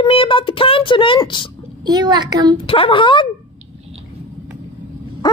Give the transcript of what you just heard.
Me about the consonants. You're welcome. Can I have a hug?